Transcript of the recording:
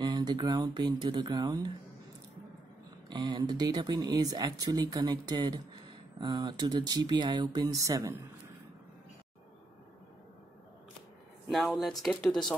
And the ground pin to the ground, and the data pin is actually connected to the GPIO pin 7. Now let's get to the